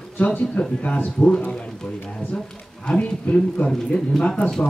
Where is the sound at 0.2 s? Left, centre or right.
Left.